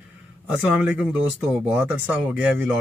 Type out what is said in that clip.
अस्सलाम वालेकुम दोस्तों, बहुत अरसा हो गया। व्लॉग।